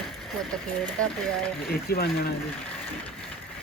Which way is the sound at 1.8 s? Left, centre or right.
Left.